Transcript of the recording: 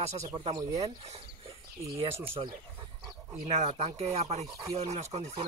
Casa se porta muy bien y es un sol. Y nada, tanque apareció en unas condiciones.